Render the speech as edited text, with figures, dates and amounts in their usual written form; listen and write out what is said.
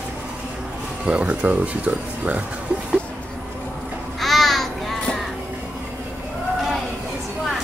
Playing with her toes, she starts laughing.